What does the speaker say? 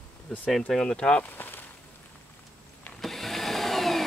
The same thing on the top.